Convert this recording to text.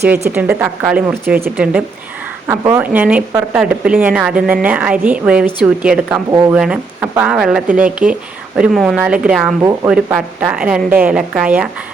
വെച്ചിട്ടുണ്ട്, തക്കാളി മുറിച്ച് വെച്ചിട്ടുണ്ട്. അപ്പോൾ ഞാൻ ഇപ്പുറത്തെ അടുപ്പിൽ ഞാൻ ആദ്യം തന്നെ അരി വേവിച്ച് ഊറ്റിയെടുക്കാൻ പോവുകയാണ്. അപ്പോൾ ആ വെള്ളത്തിലേക്ക് ഒരു 3-4 ഗ്രാമ്പു, ഒരു പട്ട, 2 ഏലക്കായ,